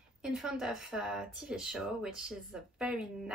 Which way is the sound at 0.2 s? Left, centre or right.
Centre.